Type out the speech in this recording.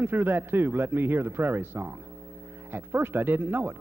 Through that tube, let me hear the prairie song. At first I didn't know it.